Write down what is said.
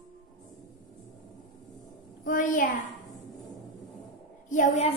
Well, yeah. Yeah, we have.